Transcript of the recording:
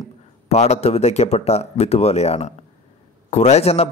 പാടത്ത് വിതയ്ക്കപ്പെട്ട വിത്ത് പോലെയാണ്. കുറേ ചെന്നപ്പോൾ